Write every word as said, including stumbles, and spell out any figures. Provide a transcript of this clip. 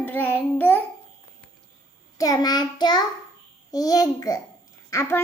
Bread, tomato, egg. അപ്പോൾ.